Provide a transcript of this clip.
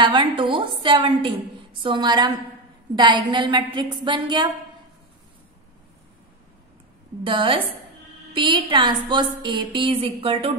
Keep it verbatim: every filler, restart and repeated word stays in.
Eleven to seventeen. So हमारा diagonal matrix बन गया। Thus P transpose A P is equal to.